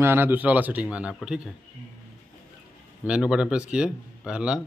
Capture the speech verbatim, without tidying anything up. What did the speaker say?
में आना है, दूसरा वाला सेटिंग में आना है आपको, ठीक है। Menu button press किए, पहला।